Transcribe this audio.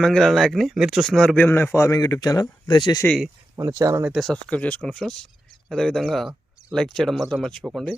మంగిలాల్ నాయక్ని, మీరు చూస్తున్నారు Bhim Naik farming YouTube channel. దయచేసి మన ఛానల్ అయితే సబ్స్క్రైబ్ చేసుకోండి ఫ్రెండ్స్. అదేవిధంగా లైక్ చేయడం మాత్రం మర్చిపోకండి.